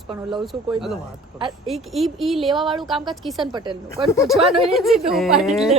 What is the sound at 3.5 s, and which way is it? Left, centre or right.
Speech, centre.